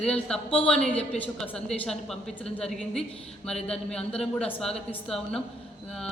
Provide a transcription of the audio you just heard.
చర్యలు తప్పవు అని చెప్పేసి ఒక సందేశాన్ని పంపించడం జరిగింది. మరి దాన్ని మేము అందరం కూడా స్వాగతిస్తూ ఉన్నాం.